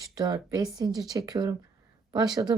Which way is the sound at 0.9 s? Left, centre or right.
Centre.